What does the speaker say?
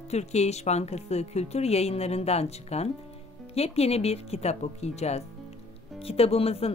Türkiye İş Bankası Kültür Yayınlarından çıkan yepyeni bir kitap okuyacağız. Kitabımızın